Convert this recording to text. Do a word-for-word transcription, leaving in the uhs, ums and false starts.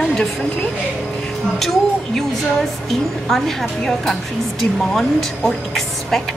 Differently? Do users in unhappier countries demand or expect